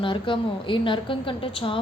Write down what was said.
నరకము. ఈ నరకం కంటే చావు.